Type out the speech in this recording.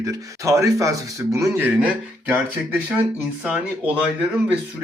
Tarih felsefesi bunun yerine gerçekleşen insani olayların ve